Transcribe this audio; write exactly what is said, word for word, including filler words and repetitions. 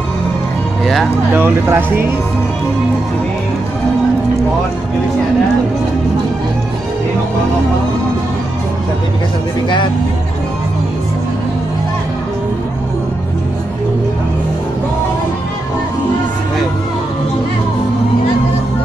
Ya. Daun literasi. Sini pohon jenisnya ada. Ini novel-novel, sertifikat-sertifikat.